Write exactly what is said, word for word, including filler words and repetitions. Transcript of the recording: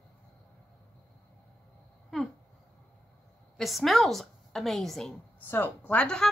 Hmm. It smells amazing. So glad to have